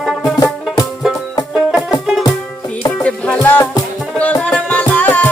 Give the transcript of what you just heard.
পিরিত ভালা গলার মালা।